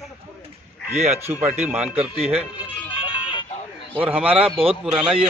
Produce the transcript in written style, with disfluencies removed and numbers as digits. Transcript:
ये अच्छू पार्टी मांग करती है। और हमारा बहुत पुराना ये